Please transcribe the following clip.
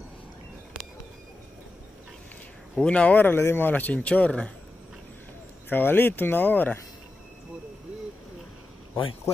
Una hora le dimos a los chinchorros. Cabalito, una hora. Oye,